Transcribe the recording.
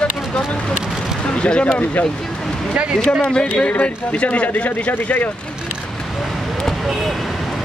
Disha ma'am. Disha ma'am, wait wait wait. Disha Disha Disha Disha Disha yo.